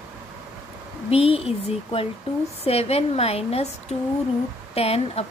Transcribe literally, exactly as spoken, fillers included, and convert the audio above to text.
B is equal to seven minus two root ten.